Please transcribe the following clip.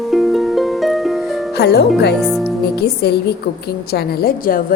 Hello guys, இன்றைக்கி செல்வி cooking சேனலில்.